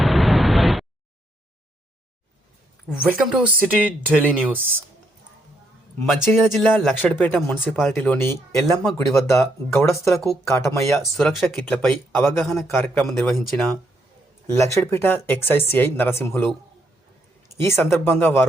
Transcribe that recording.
Welcome to City Daily News. Mancherial జిల్లా లక్షెట్టిపేట మున్సిపాలిటీలోని ఎల్లమ్మ గుడి వద్ద గౌడస్తులకు కాటమయ్య సురక్ష కిట్లపై అవగాహన కార్యక్రమం నిర్వహించిన లక్షెట్టిపేట ఎక్సైజ్ సిఐ నరసింహులు. ఈ సందర్భంగా వారు.